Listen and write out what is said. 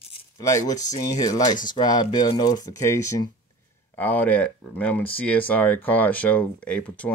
If you like what you seen, hit like, subscribe, bell notification, all that. Remember the CSRA card show, April